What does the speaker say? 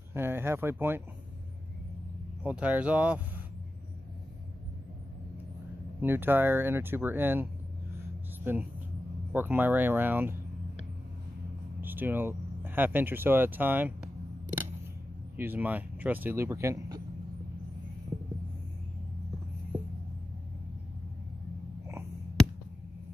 All right, halfway point. Old tires off. New tire, inner tuber in. Just been working my way around. Just doing a half inch or so at a time, using my trusty lubricant.